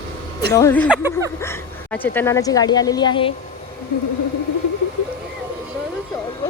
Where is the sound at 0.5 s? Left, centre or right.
Centre.